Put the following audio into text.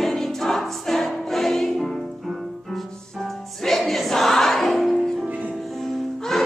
He talks that way. Spit in his eye. I